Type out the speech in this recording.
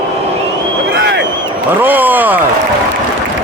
Хорош!